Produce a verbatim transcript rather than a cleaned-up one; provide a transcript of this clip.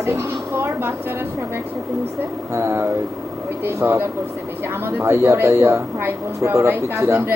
অনেকদিন পর বাচ্চারা সব একসাথে হইছে। হ্যাঁ, সব ওইটাই মজা করছে বেশি আমাদের ভাইয়া টাইয়া, ভাই বোনরা ছোটরা, পিচ্চিরা। কাজিনরা।